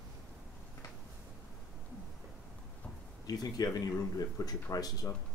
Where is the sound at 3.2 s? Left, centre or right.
Left.